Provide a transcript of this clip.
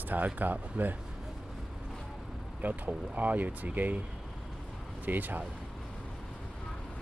一格咩？有塗鴉要自己自己擦。